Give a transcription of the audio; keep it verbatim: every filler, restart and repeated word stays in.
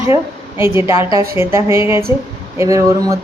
হোক, এই যে ডালটা সেদ্ধ হয়ে গেছে, এবার ওর মধ্যে।